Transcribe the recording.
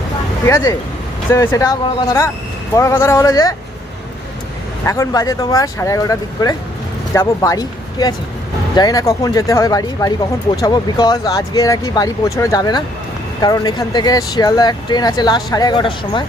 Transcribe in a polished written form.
ঠিক আছে? সেটা বড় কথা না, বড় কথাটা হলো যে এখন বাজে তোমার 11:30 দিক করে, যাবো বাড়ি, ঠিক আছে? জানি না কখন যেতে হবে বাড়ি, বাড়ি কখন পৌঁছাবো, because আজকে নাকি বাড়ি পৌঁছানো যাবে না, কারণ এখান থেকে শিয়ালদা এক ট্রেন আছে লাস্ট 11:30টার সময়।